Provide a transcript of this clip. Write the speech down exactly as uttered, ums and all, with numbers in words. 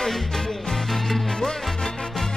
México.